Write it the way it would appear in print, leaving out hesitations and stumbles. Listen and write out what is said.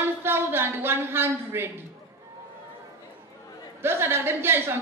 1,100. Those are them judges.